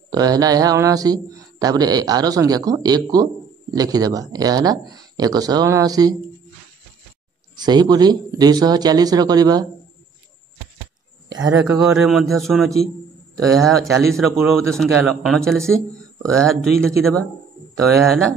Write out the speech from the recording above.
ତ ହେଲା ଏହା 79। ତାପରେ ଏ ଆର ସଂଖ୍ୟାକୁ 1କୁ ଲେଖିଦେବା, ଏହା ହେଲା 179। ସେହିପରି 240ର କରିବା। ଏହାର ଏକକ ଘରେ ମଧ୍ୟ 0 ଅଛି, ତ ଏହା 40ର ପୂର୍ବବର୍ତ୍ତୀ ସଂଖ୍ୟା ହେଲା 39 ଓ ଏହା 2 ଲେଖିଦେବା, ତ ଏହା ହେଲା।